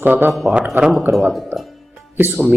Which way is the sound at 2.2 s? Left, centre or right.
Right.